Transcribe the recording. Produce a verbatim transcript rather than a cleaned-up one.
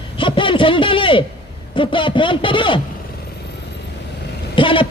합한 정당을 국가보안법으로 탄압.